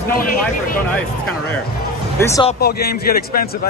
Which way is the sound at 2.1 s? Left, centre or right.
Centre.